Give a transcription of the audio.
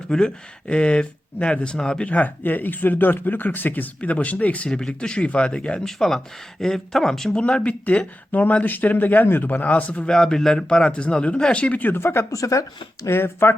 Bölü neredesin A1? X üzeri 4 bölü 48. Bir de başında eksiyle birlikte şu ifade gelmiş falan. Tamam, şimdi bunlar bitti. Normalde şu terim de gelmiyordu bana. A0 ve A1'ler parantezini alıyordum. Her şey bitiyordu. Fakat bu sefer farklı.